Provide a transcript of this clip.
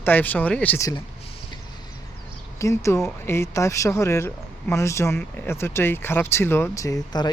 তায়েফ শহরে এসেছিলেন। কিন্তু এই তায়েফ শহরের মানুষজন এতটাই খারাপ ছিল যে তারা